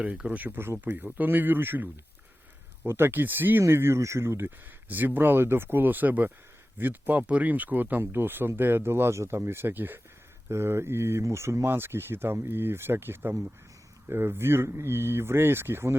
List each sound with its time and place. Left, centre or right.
0.0 s speech: centre; by 4.5 s right
4.9 s speech: right